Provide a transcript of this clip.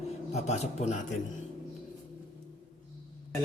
Papasok po natin.